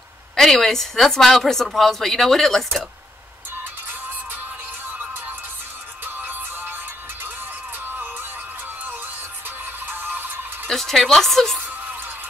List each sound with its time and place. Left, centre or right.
0.4 s a woman's voice: centre
6.0 s music: right
9.8 s music: right
10.7 s a woman's voice: centre